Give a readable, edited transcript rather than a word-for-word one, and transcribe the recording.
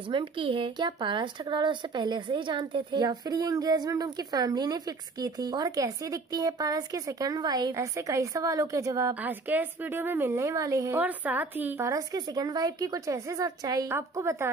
की है, क्या पारस ठकराल उससे पहले से ही जानते थे या फिर ये एंगेजमेंट उनकी फैमिली ने फिक्स की थी, और कैसी दिखती है पारस की सेकंड वाइफ? ऐसे कई सवालों के जवाब आज के इस वीडियो में मिलने वाले हैं। और साथ ही पारस की सेकंड वाइफ की कुछ ऐसी सच्चाई आपको बताने।